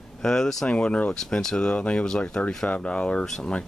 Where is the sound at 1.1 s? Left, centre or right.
Centre.